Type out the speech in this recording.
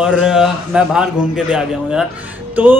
और मैं बाहर घूम के भी आ गया हूँ यार। तो।